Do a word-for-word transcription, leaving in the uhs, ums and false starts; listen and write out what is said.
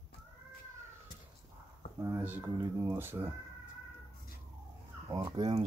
Mana Jiguli bo'lsa, orqa ham.